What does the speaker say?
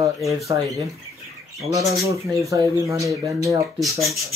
Ev sahibim. Allah razı olsun ev sahibim, hani ben ne yaptıysam.